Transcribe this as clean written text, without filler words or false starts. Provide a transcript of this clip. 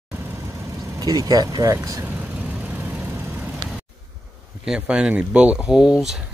Kitty cat tracks. I can't find any bullet holes.